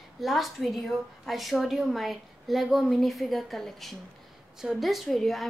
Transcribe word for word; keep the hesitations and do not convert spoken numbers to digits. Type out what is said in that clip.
Last video I showed you my Lego minifigure collection. So this video I'm